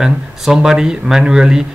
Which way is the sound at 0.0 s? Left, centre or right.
Centre.